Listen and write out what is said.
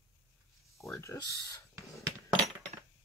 Gorgeous.